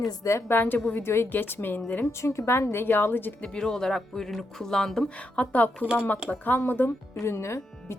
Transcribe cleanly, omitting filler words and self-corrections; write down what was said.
De bence bu videoyu geçmeyin derim. Çünkü ben de yağlı ciltli biri olarak bu ürünü kullandım. Hatta kullanmakla kalmadım. Ürünü